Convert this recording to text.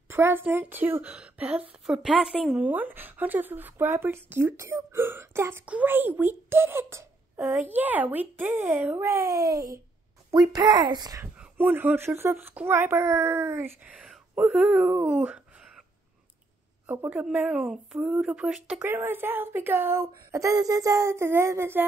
Present to pass for passing 100 subscribers YouTube. That's great! We did it! Yeah, we did it! Hooray! We passed 100 subscribers! Woohoo! Up the mountain, through the push the grandma's house we go.